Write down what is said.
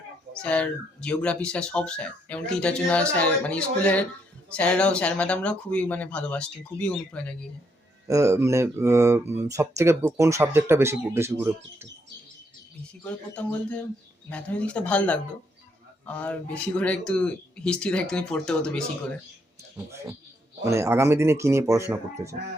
Sir, geography sir, সব sir, এমনকি ইটাচুনার sir, মানে স্কুলের স্যারেরাও, স্যার ম্যাডামরাও খুবই মানে ভালোবাসতেন, খুবই অনুপ্রেরণা জাগিয়েছেন। মানে সব থেকে কোন সাবজেক্টটা বেশি বেশি করে পড়তে? বেশি করে পড়তাম বলতে ম্যাথামেটিক্সটা ভালো লাগতো, আর বেশি করে একটু হিস্ট্রিটা একটু পড়তে হতো বেশি করে। আচ্ছা, মানে আগামী দিনে কী নিয়ে পড়াশোনা করতে চাও?